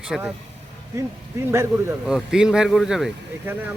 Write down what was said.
একসাথে? তিন ভাইয়ের গরু যাবে। ও, তিন ভাইয়ের গরু যাবে। এখানে।